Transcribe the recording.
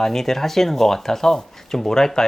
많이들 하시는 것 같아서 좀 뭐랄까요?